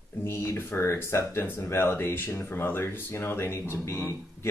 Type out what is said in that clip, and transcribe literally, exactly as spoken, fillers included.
need for acceptance and validation from others. You know, they need to be